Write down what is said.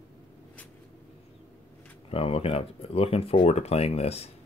I'm looking forward to playing this.